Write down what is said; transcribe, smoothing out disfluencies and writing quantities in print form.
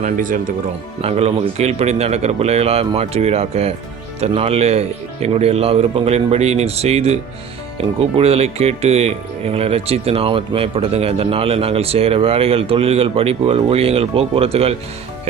நன்றி செலுத்துகிறோம். நாங்கள் உமக்கு கீழ்ப்படிந்து நடக்கிற பிள்ளைகளாக மாற்றுவீராக. இந்த நாளில் எங்களுடைய எல்லா விருப்பங்களின்படி நீர் செய்து எங்கள் கூப்பிடுதலை கேட்டு எங்களை ரட்சித்து நாமத்தை மயப்படுத்துங்க. இந்த நாளில் நாங்கள் செய்கிற வேலைகள், தொழில்கள், படிப்புகள், ஊழியங்கள், போக்குவரத்துகள்.